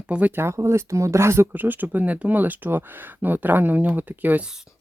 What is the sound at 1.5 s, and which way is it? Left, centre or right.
Speech, right.